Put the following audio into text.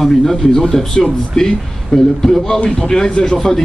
Mes notes, les autres absurdités. Oui, le propriétaire disait, je vais faire des